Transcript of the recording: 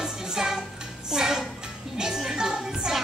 Mr. Sun, Sun, Mr. Golden Sun.